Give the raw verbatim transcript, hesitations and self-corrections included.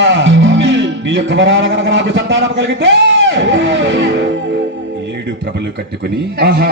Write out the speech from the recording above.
నీ యొక్క వరాల కనుక నాకు సంతానం కలిగితే ఏడు ప్రభలు కట్టుకుని. ఆహా.